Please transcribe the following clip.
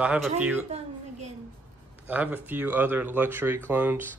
I have a few other luxury clones.